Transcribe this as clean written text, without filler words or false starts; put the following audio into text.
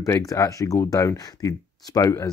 Big to actually go down the spout as